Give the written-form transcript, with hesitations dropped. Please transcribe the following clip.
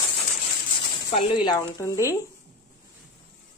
పళ్ళు ఇలా ఉంటుంది.